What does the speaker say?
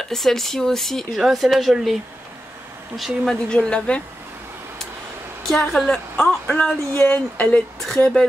Celle-ci aussi, ah, celle-là je l'ai. Mon chéri m'a dit que je l'avais. Karl en alien, elle est très belle.